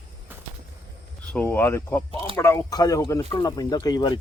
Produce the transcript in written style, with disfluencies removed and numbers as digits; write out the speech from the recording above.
سو آ دیکھو، آپاں بڑا اوکھا جیہا ہو کے نکلنا پیندا کئی واری۔